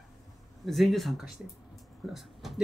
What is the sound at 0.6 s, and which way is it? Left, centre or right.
Speech, centre.